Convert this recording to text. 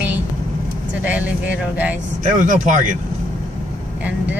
To the elevator, guys. There was no parking. And